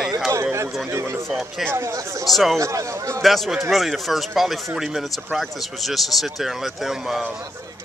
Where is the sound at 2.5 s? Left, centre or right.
Right.